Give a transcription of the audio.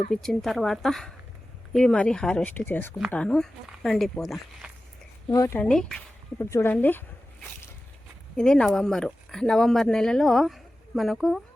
చూపించిన తర్వాత ఇవి మరి హార్వెస్ట్ చేసుకుంటాను. రండి పోదాం. ఇంకోటండి, ఇప్పుడు చూడండి, ఇది నవంబర్ నెలలో మనకు.